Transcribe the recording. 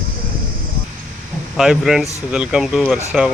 Hi friends, welcome to Varsha.